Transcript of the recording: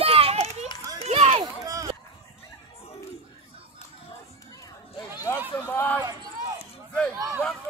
Yeah! Hey, block somebody. Hey, block.